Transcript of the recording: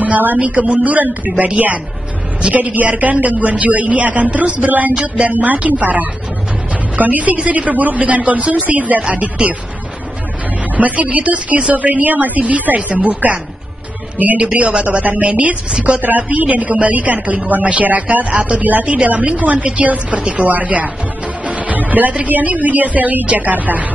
Mengalami kemunduran kepribadian. Jika dibiarkan, gangguan jiwa ini akan terus berlanjut dan makin parah. Kondisi bisa diperburuk dengan konsumsi zat adiktif. Meski begitu, skizofrenia masih bisa disembuhkan. Dengan diberi obat-obatan medis, psikoterapi, dan dikembalikan ke lingkungan masyarakat atau dilatih dalam lingkungan kecil seperti keluarga. Bella Trikiani, Widya Seli, Jakarta.